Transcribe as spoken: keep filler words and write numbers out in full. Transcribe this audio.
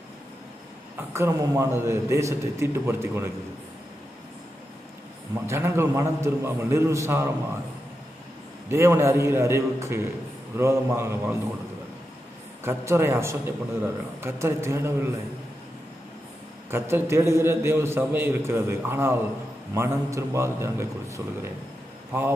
அக்கிரமமானது தேசத்தை தீட்டுப்படுத்தி கொண்டிருக்கிறது. ஜனங்கள் மனம் திரும்பாமல் நிர்விசாரமாய் தேவனை அறிகிற அறிவுக்கு விரோதமாக வாழ்ந்து கொண்டிருக்கிறார்கள். கர்த்தரை அசட்டை பண்ணுகிறார்கள். கர்த்தரை தேடவில்லை. கர்த்தரை தேடுகிற தேவ சபை இருக்கிறது. ஆனால் மனம் திரும்பாத ஜனங்களை குறித்து சொல்கிறேன். பாவ.